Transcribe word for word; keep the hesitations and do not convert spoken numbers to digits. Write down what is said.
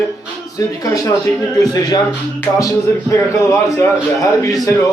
Size birkaç tane teknik göstereceğim. Karşınızda bir P K K'lı varsa ve her biri selo.